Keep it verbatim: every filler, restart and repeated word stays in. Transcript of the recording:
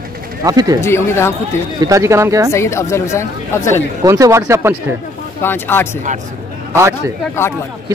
आप ही थे? जी, उम्मीद हम खुद थे। पिताजी का नाम क्या है? सैयद अफजल हुसैन अफजल अली। कौन से वार्ड से आप पंच थे? पाँच आठ से। आठ से। आठ वार्ड।